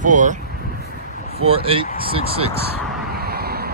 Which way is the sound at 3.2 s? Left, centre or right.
Right.